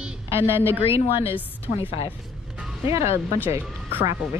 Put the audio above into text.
And then the green one is 25. They got a bunch of crap over